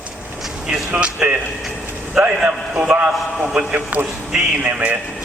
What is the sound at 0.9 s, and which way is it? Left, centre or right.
A man's voice, right.